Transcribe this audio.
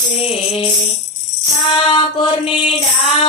છે રે. ઠાકોરને.